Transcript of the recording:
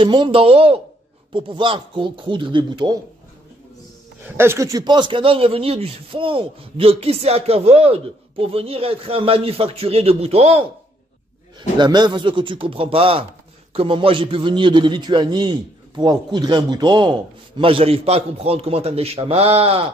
Mondes d'en haut pour pouvoir coudre des boutons? Est-ce que tu penses qu'un homme va venir du fond de Kisei Hakavod pour venir être un manufacturier de boutons? La même façon que tu ne comprends pas comment moi j'ai pu venir de la Lituanie pour coudre un bouton, moi j'arrive pas à comprendre comment un neshama